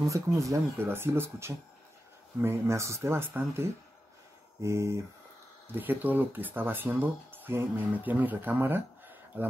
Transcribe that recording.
No sé cómo se llama, pero así lo escuché. Me asusté bastante. Dejé todo lo que estaba haciendo, me metí a mi recámara. A la